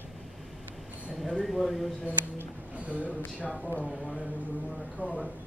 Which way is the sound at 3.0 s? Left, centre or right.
Left.